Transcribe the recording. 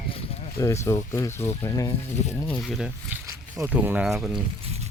เตยโศกเตยโศกให้แน่ยกมืออยู่เลย โอ้ ทุ่งนาเพิ่น